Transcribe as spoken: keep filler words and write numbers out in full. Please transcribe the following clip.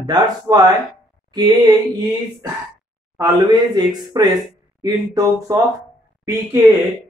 That's why Ka is always expressed in terms of P K A.